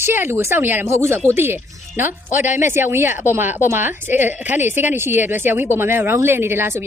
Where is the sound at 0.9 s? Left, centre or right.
Right.